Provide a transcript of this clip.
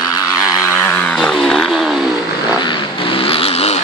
(no speech)